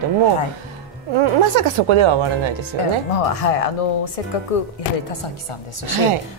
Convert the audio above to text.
ども、まさかそこでは終わらないですよね。まあ、はい、せっかくやはり田崎さんですし、